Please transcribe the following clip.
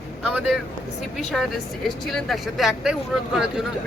আমাদের সিপি সাহেব এসেছিলেন, তার সাথে একটাই অনুরোধ করার জন্য।